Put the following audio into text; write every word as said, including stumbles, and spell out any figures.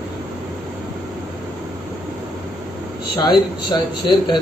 शायर शेर कहते।